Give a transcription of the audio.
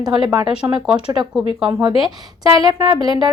তাহলে বাটার সময় কষ্টটা খুবই কম হবে। চাইলে আপনারা ব্লেন্ডার।